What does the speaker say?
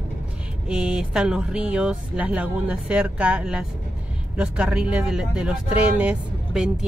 Están los ríos, las lagunas cerca, los carriles de los trenes.